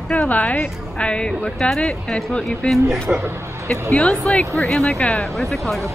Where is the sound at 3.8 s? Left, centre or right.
Centre.